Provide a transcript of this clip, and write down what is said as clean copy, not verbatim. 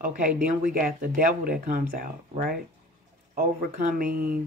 Okay, then we got the devil that comes out, right? Overcoming.